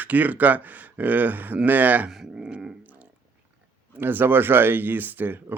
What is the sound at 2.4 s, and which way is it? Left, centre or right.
Grunt, centre.